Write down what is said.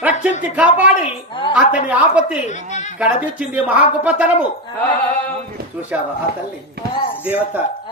రక్షించి కాపాడి అతని ఆపత్తి కడతీర్చింది. మహా గొప్పతనము. చూశావా ఆ తల్లి దేవత?